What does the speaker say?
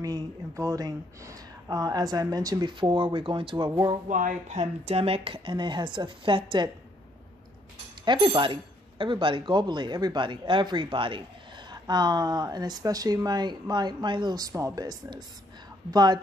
Me in voting. As I mentioned before, we're going through a worldwide pandemic, and it has affected everybody, everybody, globally, everybody, everybody, and especially my little small business. But